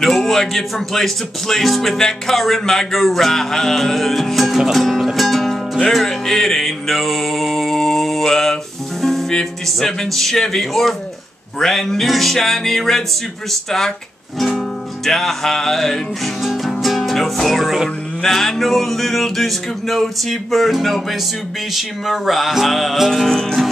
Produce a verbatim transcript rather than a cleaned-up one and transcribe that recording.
No, I get from place to place with that car in my garage. There, it ain't no uh, fifty-seven Chevy or brand new shiny red super stock Dodge. No four oh nine, no little Deuce Coupe, no T-Bird, no Mitsubishi Mirage.